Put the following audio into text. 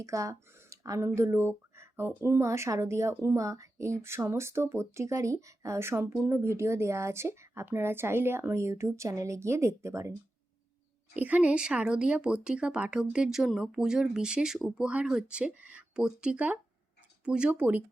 আনন্দলোক, উমা, শারদীয়া উমা, এই সমস্ত পত্রিকারই সম্পূর্ণ ভিডিও দেওয়া আছে। আপনারা চাইলে আমার ইউটিউব চ্যানেলে গিয়ে দেখতে পারেন। এখানে শারদীয়া পত্রিকা পাঠকদের জন্য পুজোর বিশেষ উপহার হচ্ছে পত্রিকা পুজো।